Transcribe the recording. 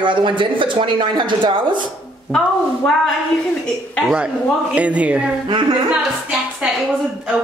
Your other one didn't for $2,900. Oh wow, and you can actually walk in here. It's not a stack stack. It was a